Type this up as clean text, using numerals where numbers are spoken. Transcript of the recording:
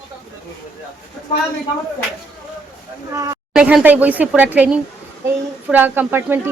এখানটাই বইছে পুরা ট্রেনিং, এই পুরা কম্পার্টমেন্ট।